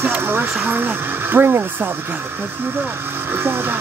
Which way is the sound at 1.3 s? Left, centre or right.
Right.